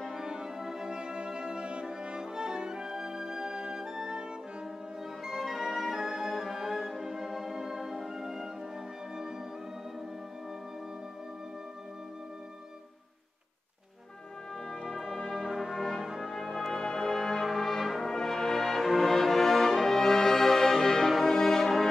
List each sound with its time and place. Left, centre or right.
0.1 s music: right
0.8 s music: right
5.2 s music: centre
6.0 s music: centre
14.9 s brass instrument: centre
15.5 s brass instrument: centre
16.3 s brass instrument: centre
16.7 s music: centre
17.5 s brass instrument: centre
18.1 s brass instrument: centre
18.8 s brass instrument: centre